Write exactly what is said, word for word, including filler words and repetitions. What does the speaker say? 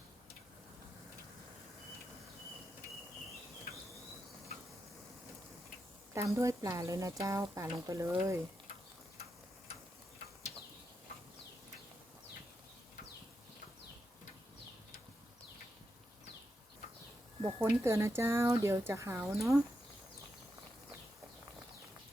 ตามด้วยปลาเลยนะเจ้า ปลาลงไปเลย บ่คนเกินนะเจ้า เดี๋ยวจะคาวเนาะ